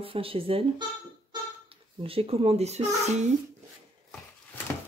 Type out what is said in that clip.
Enfin chez elle. Donc j'ai commandé ceci.